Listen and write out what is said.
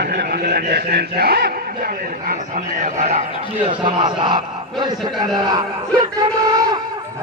بنگلن جي شهنشاهه جاويد خان سمي وارا جيو سما صاحب وري سڪندر آ سڪندر.